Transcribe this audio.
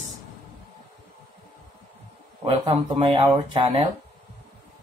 Welcome to our channel.